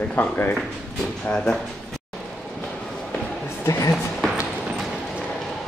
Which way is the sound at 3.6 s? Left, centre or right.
Left.